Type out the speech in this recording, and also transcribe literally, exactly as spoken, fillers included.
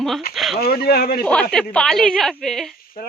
পথে পালিয়ে যাবে।